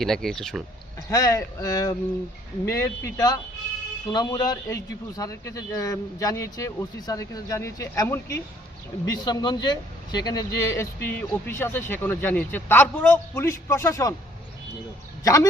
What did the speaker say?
নাকি একটু শুনুন। হ্যাঁ, মেয়ের পিতা সোনামুড়ার এইচডিপি স্যারের কাছে জানিয়েছে, ওসি স্যারের কাছে জানিয়েছে, এমনকি বিশ্রামগঞ্জে সেখানে যে এসপি অফিস আছে সেখানে জানিয়েছে। তারপরেও পুলিশ প্রশাসন জামিন।